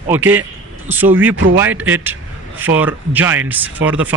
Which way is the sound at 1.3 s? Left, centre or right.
Right.